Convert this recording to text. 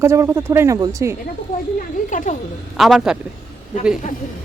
যাওয়ার কথা থোড়াই না বলছি। এটা তো কয়দিন আগেই কাটা হলো। আবার কাটবে।